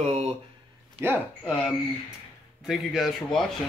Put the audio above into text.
So, yeah, thank you guys for watching.